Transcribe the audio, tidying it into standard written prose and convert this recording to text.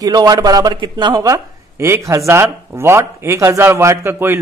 Kilowatt बराबर कितना होगा? 1000 वाट। 1000 वाट का कोई